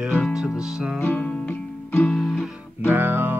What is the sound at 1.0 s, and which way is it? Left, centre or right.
Music, left.